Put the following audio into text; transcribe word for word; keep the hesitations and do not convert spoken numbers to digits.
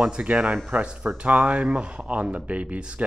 Once again, I'm pressed for time on the baby schedule.